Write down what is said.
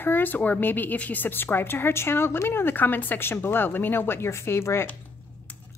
Hers, or maybe if you subscribe to her channel, let me know in the comment section below. Let me know what your favorite